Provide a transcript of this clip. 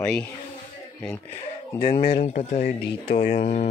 Okay. And then meron pa tayo dito yung